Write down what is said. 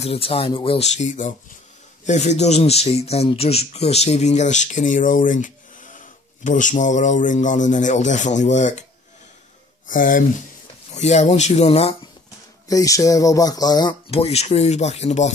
Of the time it will seat though. If it doesn't seat, then just go see if you can get a skinnier O-ring. Put a smaller O-ring on and then it'll definitely work. Yeah, once you've done that, get your servo back like that, put your screws back in the bottom.